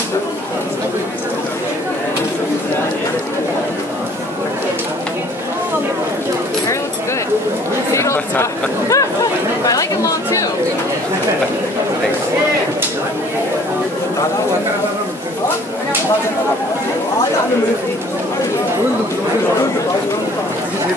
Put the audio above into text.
Hair looks good. See it all the time. But I like it long too. Thanks.